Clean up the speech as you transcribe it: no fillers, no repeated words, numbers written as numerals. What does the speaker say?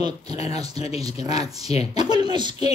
Tutte le nostre disgrazie, da quel meschino.